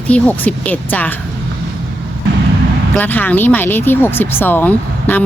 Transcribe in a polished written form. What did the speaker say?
ที่ 61จ้ะ กระถางนี้หมายเลขที่ 62นำ